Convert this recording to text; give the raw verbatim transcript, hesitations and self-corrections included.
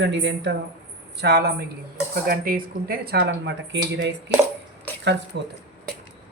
చూడండి, ఇది ఎంత చాలా మిగిలింది. ఒక గంట వేసుకుంటే చాలా అనమాట, కేజీ రైస్కి కలిసిపోతుంది.